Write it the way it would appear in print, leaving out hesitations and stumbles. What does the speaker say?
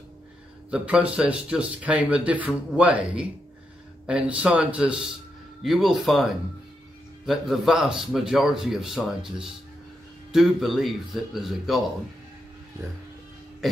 The process just came a different way, and scientists, you will find that the vast majority of scientists do believe that there's a God. Yeah.